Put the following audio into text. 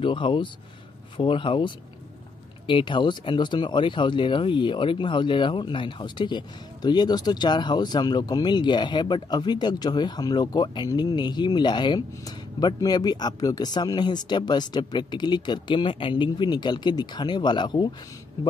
0 house, 4 house, 8 house and दोस्तों मैं और एक हाउस ले रहा हूँ ये, और एक मैं हाउस ले रहा हूँ 9 हाउस, ठीक है। तो ये दोस्तों 4 हाउस हम लोग को मिल गया है, बट अभी तक जो है हम लोग को एंडिंग नहीं मिला है। बट मैं अभी आप लोगों के सामने ही step by step practically करके मैं एंडिंग भी निकाल के दिखाने वाला हूँ।